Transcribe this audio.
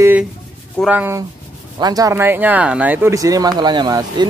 Kurang lancar naiknya. Nah, itu di sini masalahnya, Mas.